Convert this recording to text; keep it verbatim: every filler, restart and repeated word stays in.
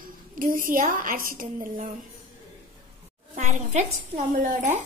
ஜூஸியாக அரைச்சிட்டு வந்துடலாம். பாருங்க ஃப்ரெண்ட்ஸ், நம்மளோட.